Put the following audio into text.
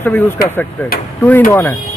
से भी यूज़ कर सकते हैं, 2 in 1 है।